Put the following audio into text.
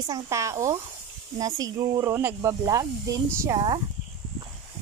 Isang tao na siguro nagbablog din siya.